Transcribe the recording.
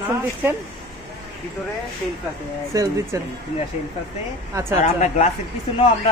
দিচ্ছেন, ভিতরে শেলফ আছে, সেলফ দিচ্ছেন, তিনটা শেলফ আছে। আচ্ছা, আর আমরা গ্লাসের পিছনেও আমরা।